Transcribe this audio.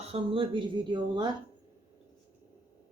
Baxımlı bir video olar.